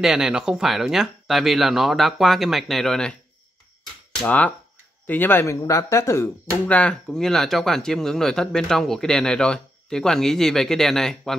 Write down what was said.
Đèn này nó không phải đâu nhá, tại vì là nó đã qua cái mạch này rồi này. Đó. Thì như vậy mình cũng đã test thử bung ra cũng như là cho các bạn chiêm ngưỡng nội thất bên trong của cái đèn này rồi. Thì các bạn nghĩ gì về cái đèn này? Các bạn